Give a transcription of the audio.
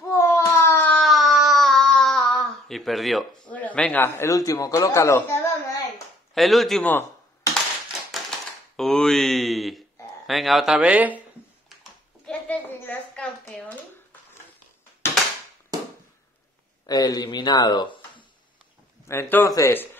Y perdió. Venga, el último, colócalo. El último. Uy. Venga, otra vez. ¿Qué es más campeón? Eliminado. Entonces,